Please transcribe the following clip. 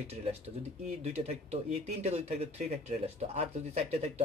Factorial আসতো। যদি ই দুইটা থাকতো, ই তিনটে যদি থাকতো 3 ফ্যাক্টোরিয়াল আসতো, আর যদি চারটে থাকতো।